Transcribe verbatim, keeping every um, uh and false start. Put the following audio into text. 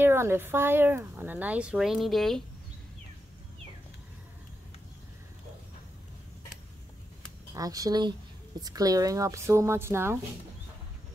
Here on the fire on a nice rainy day. Actually, it's clearing up so much now.